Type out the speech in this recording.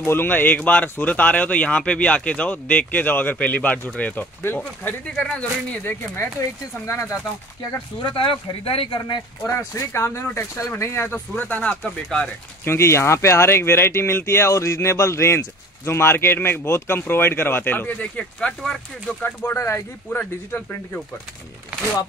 बोलूंगा एक बार सूरत आ रहे हो तो यहाँ पे भी आके जाओ, देख के जाओ अगर पहली बार जुड़ रहे हो तो। बिल्कुल खरीदी करना जरूरी नहीं है। देखिए मैं तो एक चीज समझाना चाहता हूँ कि अगर सूरत आए हो खरीदारी करने और अगर श्री कामधेनु टेक्सटाइल में नहीं आए तो सूरत आना आपका बेकार है, क्योंकि यहाँ पे हर एक वेरायटी मिलती है और रीजनेबल रेंज जो मार्केट में बहुत कम प्रोवाइड करवाते हैं लोग। ये देखिए कट वर्क जो कट बॉर्डर आएगी पूरा डिजिटल प्रिंट के ऊपर, ये।